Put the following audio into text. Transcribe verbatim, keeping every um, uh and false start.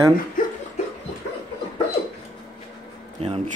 And I'm